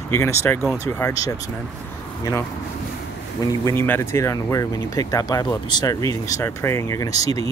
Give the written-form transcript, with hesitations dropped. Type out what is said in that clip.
You're going to start going through hardships, man. You know, when you meditate on the word, when you pick that Bible up, you start reading, you start praying, you're going to see the